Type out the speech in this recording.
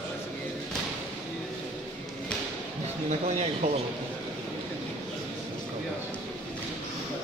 Не наклоняй голову.